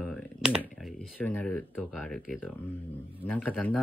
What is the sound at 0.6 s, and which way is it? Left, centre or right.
Speech, centre.